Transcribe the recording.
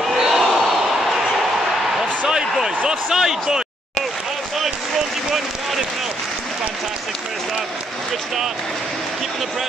Offside, boys. Offside, boys. Half time, Swansea 1, Cardiff 0. Fantastic first half. Good start. Keeping the pressure.